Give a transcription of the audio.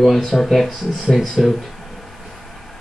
Sartex Snake Soaked.